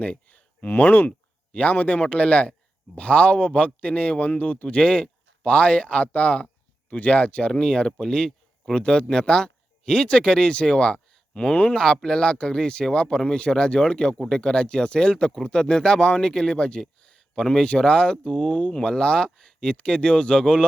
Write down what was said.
नाही. म्हणून यामध्ये म्हटलेलं आहे, भावभक्तीने वंदू तुझे पाय आता तुझ्या चरणी अर्पली कृतज्ञता हीच खरी सेवा. म्हणून आपल्याला खरी सेवा परमेश्वराजवळ किंवा कुठे करायची असेल तर कृतज्ञता भावाने केली पाहिजे. परमेश्वरा, तू मला इतके दिवस जगवलं.